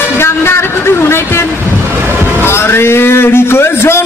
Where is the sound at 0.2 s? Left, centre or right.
Left.